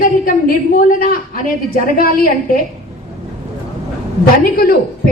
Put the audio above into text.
పేదరికం నిర్మూలన అనేది జరగాలి అంటే ధనికులు.